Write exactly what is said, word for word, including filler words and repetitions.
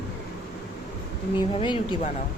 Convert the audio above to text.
তুমি এভাবেই রুটি বানাও।